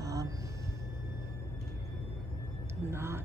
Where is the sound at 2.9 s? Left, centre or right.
Centre.